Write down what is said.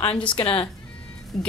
I'm just gonna